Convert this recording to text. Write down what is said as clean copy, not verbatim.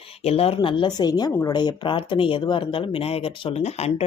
எல்லோரும் நல்லா செய்யுங்க. உங்களுடைய பிரார்த்தனை எதுவாக இருந்தாலும் விநாயகர் சொல்லுங்கள். 100.